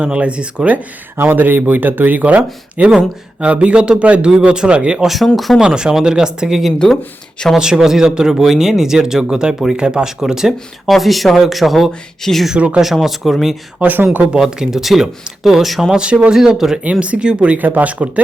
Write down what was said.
Analysis করে আমাদের এই বইটা তৈরি করা। এবং বিগত প্রায় 2 বছর আগে অসংখ্য মানুষ আমাদের কাছ থেকে কিন্তু সমাজসেবা অধিদপ্তরের বই নিয়ে নিজের যোগ্যতায় পরীক্ষায় পাশ করেছে। অফিস সহায়ক সহ শিশু সুরক্ষা সমাজকর্মী অসংখ্য পদ কিন্তু ছিল। তো সমাজসেবা অধিদপ্তরের এমসিকিউ পরীক্ষায় পাশ করতে।